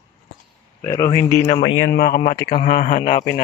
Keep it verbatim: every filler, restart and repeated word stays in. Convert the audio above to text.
Pero hindi naman yan mga kamatik ang hahanapin.